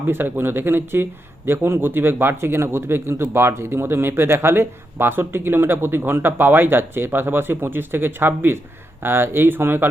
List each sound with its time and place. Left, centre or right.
0.1 s a man's voice: right